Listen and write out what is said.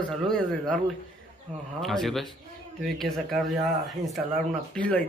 Salud es de darle. Ajá. Así es, ¿ves? Tiene que sacar ya, instalar una pila.